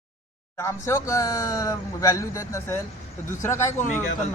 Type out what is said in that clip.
ग्रामसेवक व्हॅल्यू देत नसेल तर दुसरं काय कोण मी काय करणार?